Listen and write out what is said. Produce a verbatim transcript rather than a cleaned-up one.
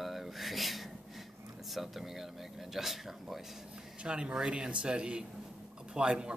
Uh, it's something we got to make an adjustment on, boys. Johnny Mooradian said he applied more.